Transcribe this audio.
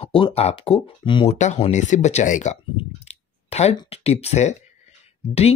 और आपको मोटा होने से बचाएगा। थर्ड टिप्स है, ड्रिंक।